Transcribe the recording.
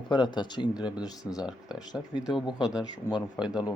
Opera Touch'ı indirebilirsiniz arkadaşlar. Video bu kadar. Umarım faydalı.